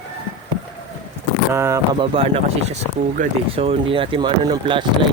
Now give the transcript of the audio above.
Nakababa na kasi siya sa pugad eh. So hindi natin maano ng flashlight.